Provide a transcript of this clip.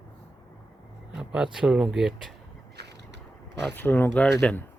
આ પાછળનો ગેટ, પાછળનો ગાર્ડન.